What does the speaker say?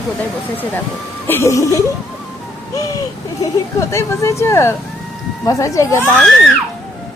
কোথায় বসেছে দেখো, কোথায় বসেছ? বসার জায়গা পাওনি।